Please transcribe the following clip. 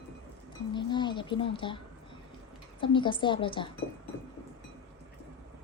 ทำง่ายๆจ้ะพี่น้องจ้ะ ส่ำนี้ก็แซ่บแล้วจ้ะ